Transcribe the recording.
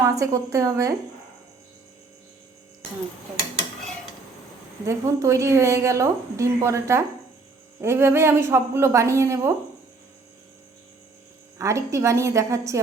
আঁচে করতে হবে। দেখুন তৈরি হয়ে গেল ডিম পরোটা। এইভাবেই আমি সবগুলো বানিয়ে নেব। আরেকটি বানিয়ে দেখাচ্ছি।